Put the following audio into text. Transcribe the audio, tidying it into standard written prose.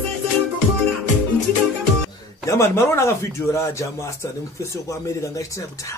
Yamani, mariona kavhidhiyo raJah Master nemufesi wekuAmerica ngachitira Kuti.